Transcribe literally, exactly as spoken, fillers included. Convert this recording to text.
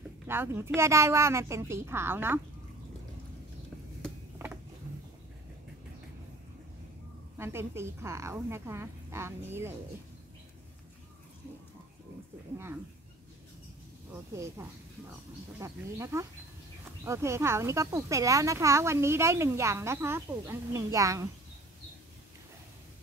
เราถึงเชื่อได้ว่ามันเป็นสีขาวเนาะ มันเป็นสีขาวนะคะตามนี้เลย นี่ค่ะสวยงาม โอเคค่ะดอกมันก็แบบนี้นะคะ โอเคค่ะวันนี้ก็ปลูกเสร็จแล้วนะคะวันนี้ได้หนึ่งอย่างนะคะปลูกอันหนึ่งอย่าง